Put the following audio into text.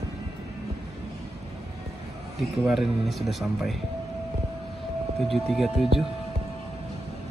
Dikeluarin, ini sudah sampai 737.